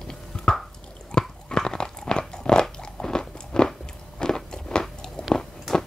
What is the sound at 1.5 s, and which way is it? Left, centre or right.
Crunch, centre.